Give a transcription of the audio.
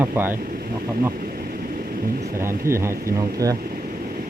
ฝายเนาะครับเนาะ สถานที่หากินของแก